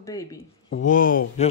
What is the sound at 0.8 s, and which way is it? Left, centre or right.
Speech, left.